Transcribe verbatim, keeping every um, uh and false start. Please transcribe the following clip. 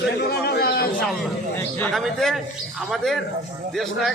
আগামীতে আমাদের দেশ নায়ক।